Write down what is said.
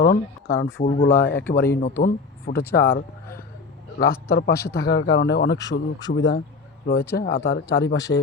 কারণ ফুলগুলা একেবারেই নতুন ফুটেছে। আর রাস্তার পাশে থাকার কারণে অনেক সুযোগ সুবিধা রয়েছে। আর তার চারিপাশে।